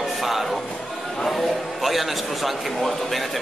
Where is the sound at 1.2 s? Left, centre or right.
Centre.